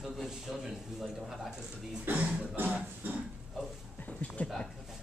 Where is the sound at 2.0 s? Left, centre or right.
Right.